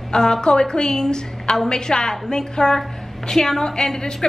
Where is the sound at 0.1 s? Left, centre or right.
Left.